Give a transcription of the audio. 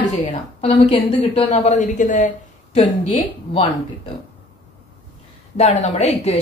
ചെയ്യണം. അപ്പൊ നമുക്ക് എന്ത് കിട്ടുമെന്നാ പറഞ്ഞിരിക്കുന്നത്? 21 കിട്ടും. ഇതാണ് നമ്മുടെ ഇക്വേഷൻ.